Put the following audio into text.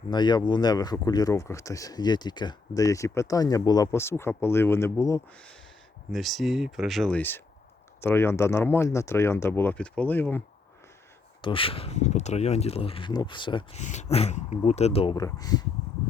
На яблуневих окуліровках є тільки деякі питання, була посуха, поливу не було, не всі прижились. Троянда нормальна, троянда була під поливом, тож по троянді должно все бути добре.